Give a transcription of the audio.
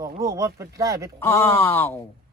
ออกลูกว่าเป็นได้เป็น อ้าว